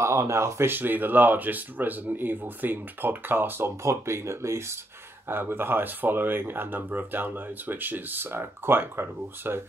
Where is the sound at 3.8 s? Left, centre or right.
Right.